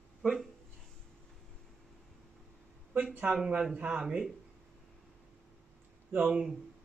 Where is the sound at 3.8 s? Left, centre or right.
Right.